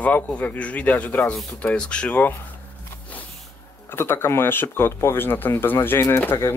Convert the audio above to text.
Wałków, jak już widać, od razu tutaj jest krzywo. A to taka moja szybka odpowiedź na ten beznadziejny, tak jak